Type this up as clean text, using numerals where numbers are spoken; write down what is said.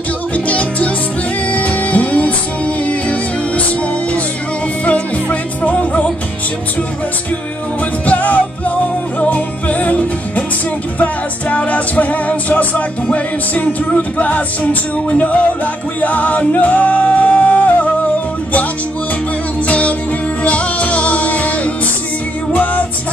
You begin to speak. It's in the air through the smoke, your friendly freight throne room, ship to rescue you with bow blown open. And sink you fast out, ask for hands, just like the waves seen through the glass until we know like we are known. Watch what burns out in your eyes. See what's